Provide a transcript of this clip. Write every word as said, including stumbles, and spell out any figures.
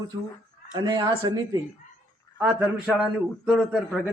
છું અને આ સમિતિ આ ધર્મશાળાની ઉત્તરોત્તર પ્રગતિ.